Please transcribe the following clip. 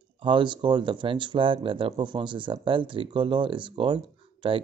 How is called the French flag? Le drapeau français s'appelle tricolore, is called.